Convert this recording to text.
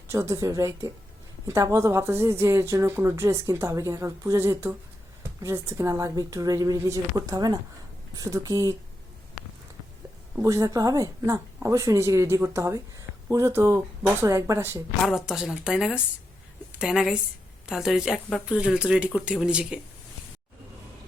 14 ফেব্রুয়ারিতে। কিন্তু আপাতত ভাবতেছি যে এর জন্য কোনো ড্রেস কিনতে হবে কিনা, কারণ পূজা যেহেতু ড্রেস তো কেনা লাগবে, একটু রেডিমেড নিজেকে করতে হবে না, শুধু কি বসে থাকলে হবে না, অবশ্যই নিজেকে রেডি করতে হবে। পুজো তো বছর একবার আসে, বারবার তো আসে না, তাই না গাইস? তাই না গাইস? তাহলে তো একবার পুজোর জন্য তো রেডি করতে হবে নিজেকে।